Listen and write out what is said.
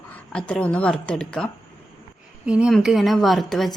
അത്ര ഒന്ന് വറുത്തെടുക്കാം. ഇനി നമുക്കിങ്ങനെ വറുത്ത് വെച്ച